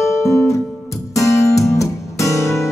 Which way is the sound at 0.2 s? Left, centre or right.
Left.